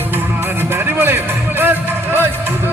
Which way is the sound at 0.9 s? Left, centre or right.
Right.